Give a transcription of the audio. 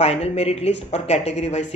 Final merit list और category wise.